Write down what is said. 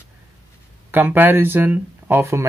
Comparison of a